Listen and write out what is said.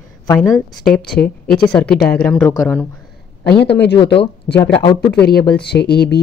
Final step છે એ છે circuit diagram draw કરવાનું. અહીંયા તમે જુઓ તો જે આપણા આઉટપુટ વેરિયેબલ્સ છે એ, બી.